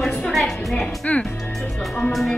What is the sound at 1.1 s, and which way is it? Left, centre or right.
Speech, left.